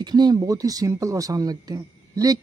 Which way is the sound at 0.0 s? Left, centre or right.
Centre.